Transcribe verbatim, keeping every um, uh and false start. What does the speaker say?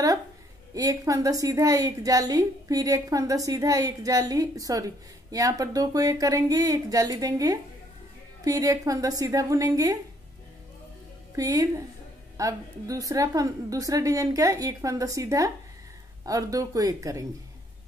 तरफ एक फंदा सीधा एक जाली, फिर एक फंदा सीधा एक जाली, सॉरी यहाँ पर दो को एक करेंगे, एक जाली देंगे, फिर एक फंदा सीधा बुनेंगे, फिर अब दूसरा फन, दूसरा डिजाइन का एक फंदा सीधा और दो को एक करेंगे।